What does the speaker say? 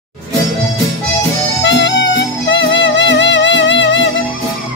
(no speech)